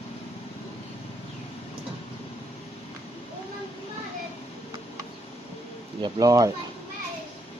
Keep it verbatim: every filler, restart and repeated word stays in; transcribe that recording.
เรียบร้อย